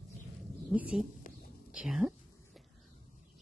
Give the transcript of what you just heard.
Missy, tiens.